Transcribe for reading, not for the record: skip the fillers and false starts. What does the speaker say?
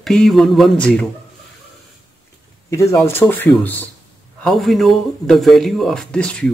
P110. It is also fuse. How we know the value of this fuse?